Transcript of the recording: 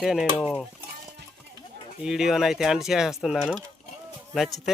నేను వీడియోని అయితే ఎండ్ చేస్తున్నాను. నచ్చితే.